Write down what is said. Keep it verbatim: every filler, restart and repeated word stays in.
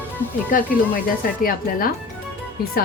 एका किलो मैद्यासाठी आपल्याला ही सा.